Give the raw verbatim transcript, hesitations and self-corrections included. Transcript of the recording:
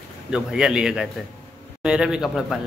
जो भैया लिए गए थे। मेरे भी कपड़े पहन।